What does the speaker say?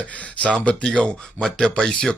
സാമ്പത്തികവും മറ്റേ പൈസയൊക്കെ.